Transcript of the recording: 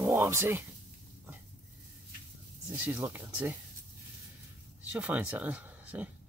Warm, see? See, she's looking, see? She'll find something, see?